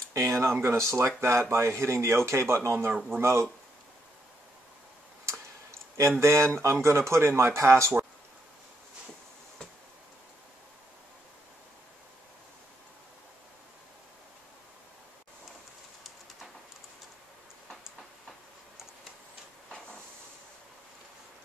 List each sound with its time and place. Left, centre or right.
0.1 s speech: right
5.9 s speech: right